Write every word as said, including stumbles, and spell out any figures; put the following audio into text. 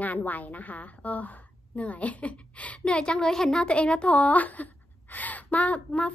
งานไวนะคะเออเหนื่อย เหนื่อยจังเลยเห็นหน้าตัวเองแล้วท้อ มามา